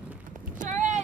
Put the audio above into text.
Sure.